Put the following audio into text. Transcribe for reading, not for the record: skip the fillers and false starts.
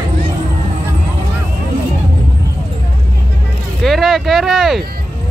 Kiri, kiri.